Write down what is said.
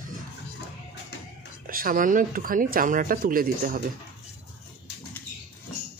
সামান্য একটুখানি চামড়াটা তুলে দিতে হবে।